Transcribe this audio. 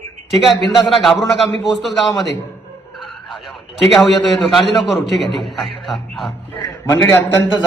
ठीक आहे, बिंदास राहा, घाबरू नका, मी पोहोचतोच गावामध्ये. ठीक आहे, हो, येतो येतो, काळजी नको करू. ठीक आहे, ठीक आहे. हा हा हा. मंडळी, अत्यंत.